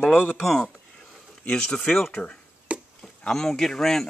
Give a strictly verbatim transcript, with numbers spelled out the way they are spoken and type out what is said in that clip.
Below the pump is the filter. I'm gonna get around.